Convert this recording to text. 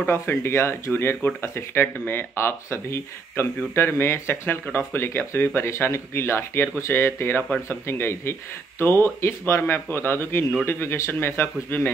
Of India junior court assistant में आप सभी कंप्यूटर में sectional cut off को लेकर आप सभी परेशान हैं, क्योंकि लास्ट ईयर कुछ 13 पॉइंट समथिंग गई थी। तो इस बार मैं आपको बता दूं कि नोटिफिकेशन में ऐसा कुछ भी।